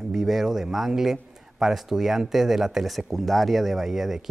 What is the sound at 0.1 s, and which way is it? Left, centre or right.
A man's voice, centre.